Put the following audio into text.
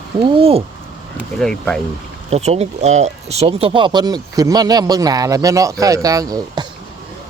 โอ้ มันก็เลยไป ก็สมสภาพเพิ่นขึ้นมาแนมเบิ่งหน้าแหละแม่เนาะ ค่ายกลาง